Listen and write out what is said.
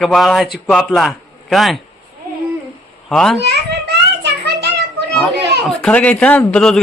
बाळ आहे चिक्कू आपला काय? हा, खरं घ्यायचं दररोज.